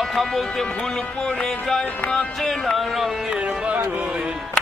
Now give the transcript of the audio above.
কথা বলতে ভুল পড়ে যায়, নাচে না রঙের বারোই।